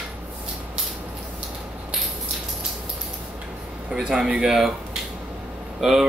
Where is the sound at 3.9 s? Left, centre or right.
Centre.